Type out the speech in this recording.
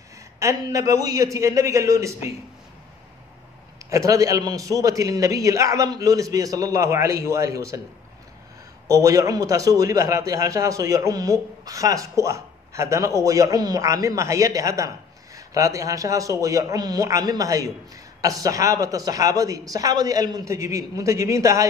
Annabawiyati ee nabiga loo nisbeeyey, citradii almansuubati lilnabiyi alacdam loo nisbeeyey sala allahu calayhi waaalihi wasalam, oo wayacumu taasoo weliba raadi ahaanshahaasoo yacumu khaas ku ah haddana, oo wayacumu camimahaya dhe haddana raadi ahaanshahaasoo wayacumu camimahayo asaxaabata saxaabadii almuntajibiin, muntajibiinta ahaa.